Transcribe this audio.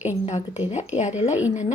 End ಆಗುತ್ತಿದೆ. ಯಾರೆಲ್ಲ ಈ ನನ್ನ